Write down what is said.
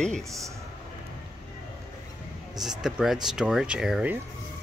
These. Is this the bread storage area?